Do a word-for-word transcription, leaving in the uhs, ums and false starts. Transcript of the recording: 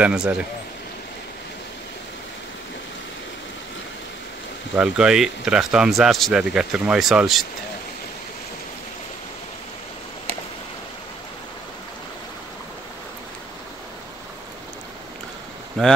نظری. بلگای درخت هم زرد شده دیگه، ترمای سال شد. نه.